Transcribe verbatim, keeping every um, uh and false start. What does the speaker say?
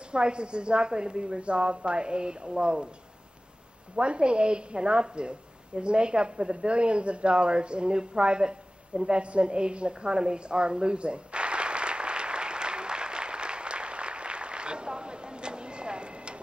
Crisis is not going to be resolved by aid alone. One thing aid cannot do is make up for the billions of dollars in new private investment Asian economies are losing. Indonesia.